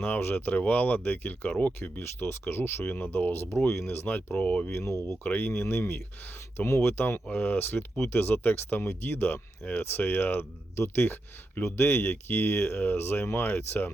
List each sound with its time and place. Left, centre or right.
0.0 s speech: left
2.0 s speech: left
2.8 s speech: left
4.0 s speech: left
4.7 s speech: left
5.2 s speech: left
5.5 s speech: left